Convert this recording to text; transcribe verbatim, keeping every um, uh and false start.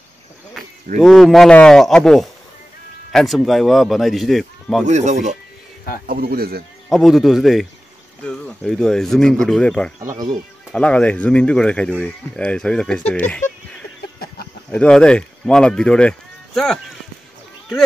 তো মালা আবো হ্যান্ডসাম গাই ওয়া বানাই দিছে দে। মান আবু তো কোথায় আছে? আবো তো তো দে। এইটো জুম ইন কৰি দে পাৰ। আলাগ আজো। আলাগ দে, জুম ইন বি করে খাই দিবে। এই সবই তো ফেস দেবে। এইটো দে মালা ভিতরে। যা।